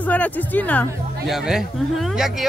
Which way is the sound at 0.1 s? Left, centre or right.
Centre.